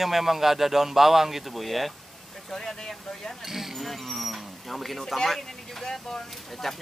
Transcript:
Memang nggak ada daun bawang gitu, Bu ya. Kecuali ada yang doyan, ada yang enggak. Yang bikin utama Ini juga bawang itu. Kecapnya.